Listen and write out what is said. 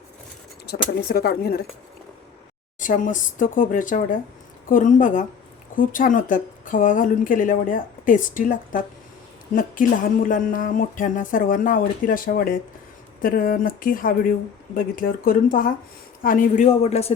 अशा प्रकारे मी सगळं काढून घेणार आहे. अशा मस्त खोबऱ्याच्या वड्या करून बघा, खूप छान होतात. खवा घालून केलेल्या वड्या टेस्टी लागतात. नक्की लहान मुलांना, मोठ्यांना, सर्वांना आवडतील अशा वड्या आहेत. तर नक्की हा व्हिडिओ बघितल्यावर करून पहा आणि व्हिडिओ आवडला असेल.